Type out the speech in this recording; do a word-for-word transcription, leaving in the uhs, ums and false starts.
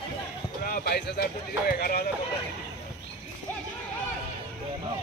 বাইছ হাজাৰটো দিলেও এঘাৰ হাজাৰ।